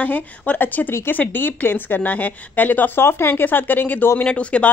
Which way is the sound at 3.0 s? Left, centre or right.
Left.